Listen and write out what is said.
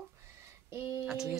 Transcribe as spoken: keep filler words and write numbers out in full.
I A czujesz,